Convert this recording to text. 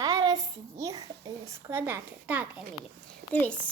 Зараз їх складати. Так, Емілі, дивись.